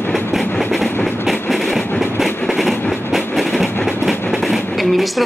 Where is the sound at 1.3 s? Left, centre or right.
Centre.